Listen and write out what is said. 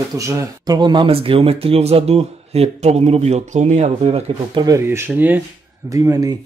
Pretože problém máme s geometriou vzadu, je problém urobiť odklony a toto je takéto prvé riešenie výmeny.